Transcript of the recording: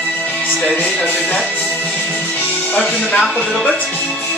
Stay there, don't do that. Open the mouth a little bit.